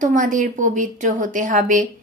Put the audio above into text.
তোমাদের পবিত্র হতে হবে।